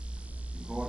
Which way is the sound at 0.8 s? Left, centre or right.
Right.